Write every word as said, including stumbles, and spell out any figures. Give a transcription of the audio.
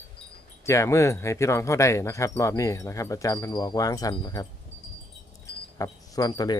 แจมือให้พี่น้องเข้าได้นะครับ รอบนี้นะครับ อาจารย์เพิ่นบอกวางสันนะครับ ครับส่วนตัวเลข